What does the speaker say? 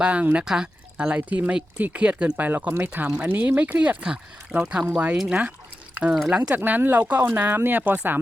บ้างนะคะ อะไรที่ไม่ที่เครียดเกินไปเราก็ไม่ทำอันนี้ไม่เครียดค่ะ เราทำไว้นะ หลังจากนั้นเราก็เอาน้ำเนี่ยป. 3